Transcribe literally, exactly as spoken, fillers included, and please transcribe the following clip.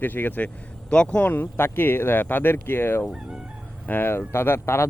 এসে গেছে, তখন তাকে তাদেরকে তারা তারা।